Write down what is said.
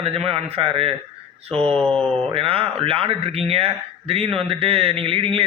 நிஜமாக அன்ஃபேரு. ஸோ ஏன்னா விளையாண்டுட்டு இருக்கீங்க, திடீர்னு வந்துட்டு நீங்கள் லீடிங்லேயே.